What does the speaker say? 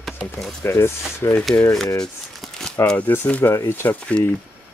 Something like this. This right here is, this is the HFB.